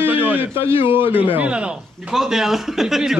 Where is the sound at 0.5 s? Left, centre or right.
Right.